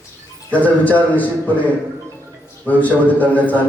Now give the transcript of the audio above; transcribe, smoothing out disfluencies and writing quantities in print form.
त्याचा विचार निश्चितपणे भविष्यामध्ये करण्याचा.